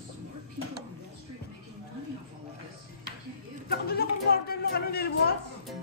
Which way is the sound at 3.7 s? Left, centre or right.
Left.